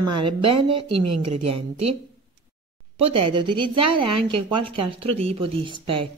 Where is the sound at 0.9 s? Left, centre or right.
Right.